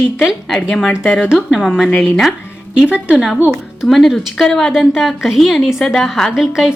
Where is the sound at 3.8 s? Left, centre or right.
Centre.